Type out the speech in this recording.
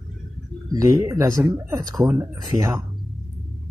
اللي لازم تكون فيها.